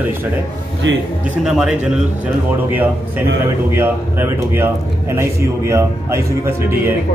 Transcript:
Registered है जी, जिसके अंदर हमारे जनरल वार्ड हो गया, सेमी प्राइवेट हो गया, प्राइवेट हो गया, NICU हो गया, ICU की फैसिलिटी है।